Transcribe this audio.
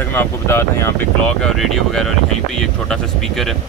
मैं आपको बता था यहाँ पे क्लॉक है और रेडियो वगैरह, और यहीं पे एक छोटा सा स्पीकर है।